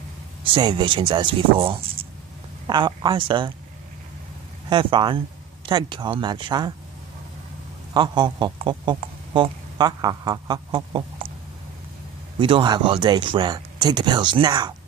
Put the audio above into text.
Same visions as before. Oh, I see. Hey, friend, take your medicine. Ha ha ha ha ha ha ha ha ha ha ha. We don't have all day, friend. Take the pills now.